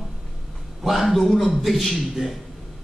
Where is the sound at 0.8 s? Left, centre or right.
Centre.